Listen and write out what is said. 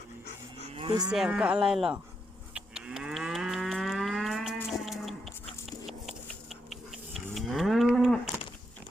พี่แซมก็อะไรเหรอ